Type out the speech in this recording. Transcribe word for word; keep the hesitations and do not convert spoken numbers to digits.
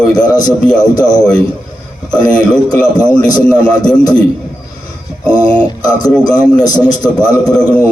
હોય, ધારાસભ્ય આવતા હોય અને લોકકલા ફાઉન્ડેશનના માધ્યમથી અ, આકરો ગામ અને સમસ્ત ભાલ પરગણું.